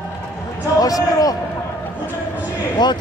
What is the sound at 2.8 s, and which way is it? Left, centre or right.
Speech, left.